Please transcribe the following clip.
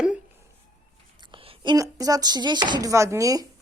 I za 32 dni.